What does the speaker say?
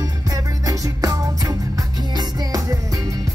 Everything she don't do, I can't stand it.